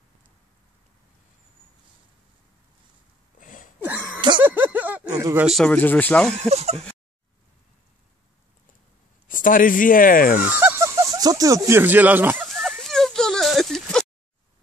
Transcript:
No długo jeszcze będziesz myślał? Stary, wiem. Co ty odpierdzielasz? Pierdolę.